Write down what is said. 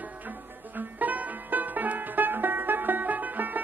(no speech)